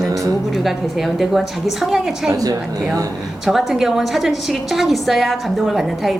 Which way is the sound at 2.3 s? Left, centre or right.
Right.